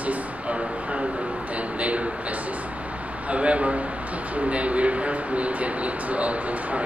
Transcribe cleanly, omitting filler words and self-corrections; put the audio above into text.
Are harder than regular classes. However, taking them will help me get into a good career.